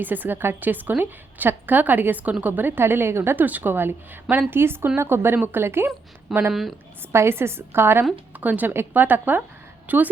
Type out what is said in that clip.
పీసెస్గా కట్ చేసుకొని చక్కగా కడిగేసుకొని కొబ్బరి తడి లేకుండా తుడుచుకోవాలి. మనం తీసుకున్న కొబ్బరి ముక్కలకి మనం స్పైసెస్ కారం కొంచెం ఎక్కువ తక్కువ చూసి.